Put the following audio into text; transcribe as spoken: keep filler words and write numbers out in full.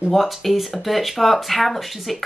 What is a Birchbox? How much does it